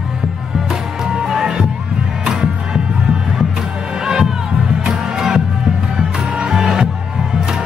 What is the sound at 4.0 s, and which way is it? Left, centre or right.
Music, centre.